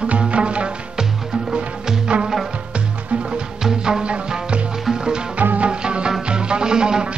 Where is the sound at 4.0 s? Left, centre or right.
Right.